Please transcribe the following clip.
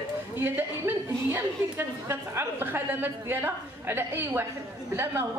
هي دائما هي اللي كتعرض الخدمات ديالها على اي واحد بلا ما هو.